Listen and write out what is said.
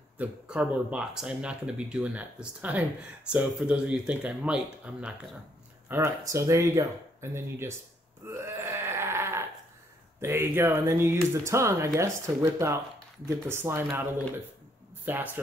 the cardboard box. I'm not going to be doing that this time. So for those of you who think I might, I'm not going to. All right, so there you go. And then you just, there you go. And then you use the tongue, I guess, to whip out, get the slime out a little bit faster.